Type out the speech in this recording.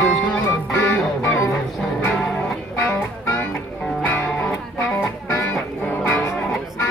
It's gonna be over.